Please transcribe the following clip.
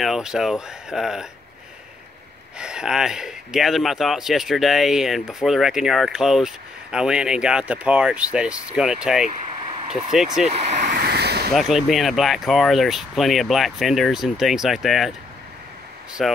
So I gathered my thoughts yesterday, and before the wrecking yard closed, I went and got the parts that it's going to take to fix it. Luckily, being a black car, there's plenty of black fenders and things like that. So.